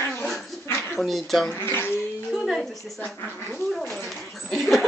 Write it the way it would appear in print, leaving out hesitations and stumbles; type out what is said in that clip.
お兄ちゃん。兄弟としてさ、オーラが。